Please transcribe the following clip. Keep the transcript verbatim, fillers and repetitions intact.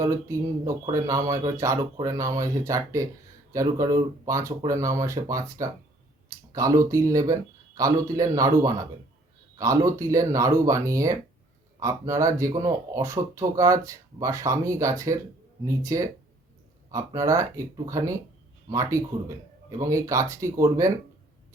কারোর তিন অক্ষরের নাম হয়, কারোর চার অক্ষরের নাম হয় সে চারটে, কারোর কারোর পাঁচ অক্ষরের নাম হয় সে পাঁচটা। কালো তিল নেবেন, কালো তিলের নাড়ু বানাবেন। কালো তিলের নাড়ু বানিয়ে আপনারা যে কোনো অশ্বত্থ গাছ বা স্বামী গাছের নিচে আপনারা একটুখানি মাটি খুঁড়বেন এবং এই কাজটি করবেন।